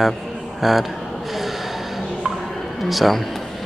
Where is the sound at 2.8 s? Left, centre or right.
Centre.